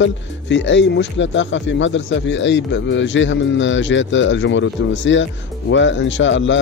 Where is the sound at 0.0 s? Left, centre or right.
Left.